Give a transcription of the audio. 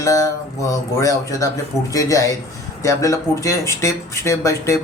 गोळ्या औषधं आपले पुढचे जे आहेत ते आपल्याला पुढचे step step by step.